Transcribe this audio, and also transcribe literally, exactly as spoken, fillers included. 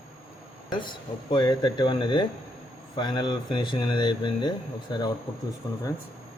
Friends, Oppo A thirty one ఇది final finishing అనేది అయిపోయింది. ఒకసారి అవుట్పుట్ చూసుకోండి ఫ్రెండ్స్.